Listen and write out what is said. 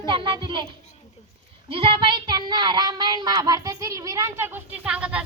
त्यांना दिले. जिजाबाई त्यांना रामायण, महाभारतातील वीरांच्या गोष्टी सांगत.